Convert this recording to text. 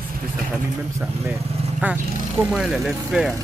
De sa famille, même sa mère. Ah, comment elle allait faire?